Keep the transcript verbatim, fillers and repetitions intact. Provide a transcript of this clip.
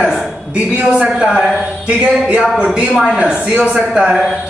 D B हो सकता है, ठीक है, या आपको डी माइनस सी हो सकता है।